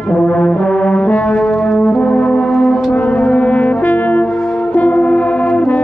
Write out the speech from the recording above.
(no speech)